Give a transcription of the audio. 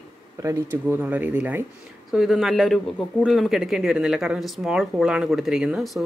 Ready to go എന്നുള്ള രീതിയിലായി. So ഇത് നല്ലൊരു കൂടുതൽ നമുക്ക് എടുക്കേണ്ടി വരുന്നില്ല, കാരണം ഒരു സ്മോൾ ഹോളാണ് കൊടുത്തിരിക്കുന്നത്. സോ.